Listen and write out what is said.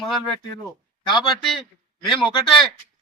మొదలుపెట్టిర్రు. కాబట్టి మేము ఒకటే.